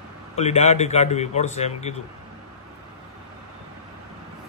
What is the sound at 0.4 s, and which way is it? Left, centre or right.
Speech, left.